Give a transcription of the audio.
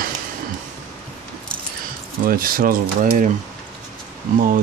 Давайте сразу проверим. Мало.